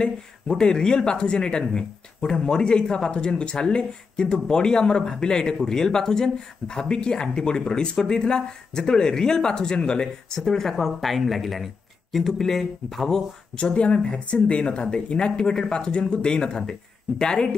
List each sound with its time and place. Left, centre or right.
0.0 s speech: left
10.7 s speech: centre
13.7 s speech: left